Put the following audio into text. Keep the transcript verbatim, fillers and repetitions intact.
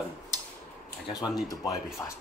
I just want it to boil a bit fast.